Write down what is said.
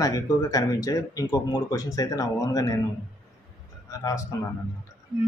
నాకు ఎక్కువగా కనిపించాయి. ఇంకొక 3 క్వశ్చన్స్ అయితే నా ఓన్గా నేను రాసుకున్నాను అనమాట.